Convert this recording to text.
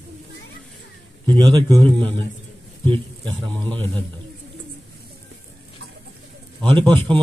Dünyada görünməmiş bir qəhrəmanlıq elədilər. Ali Baş.